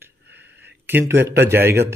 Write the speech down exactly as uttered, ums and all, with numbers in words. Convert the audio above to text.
কিন্তু একটা জায়গাতে।